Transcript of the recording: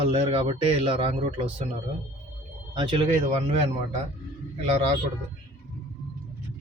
లేరు కాబట్టి ఇలా రాంగ్ రూట్లో వస్తున్నారు. యాక్చువల్గా ఇది వన్ వే అనమాట, ఇలా రాకూడదు.